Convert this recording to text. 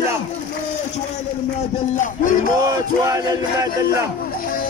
الموت ولا المذلة، الموت ولا المذلة.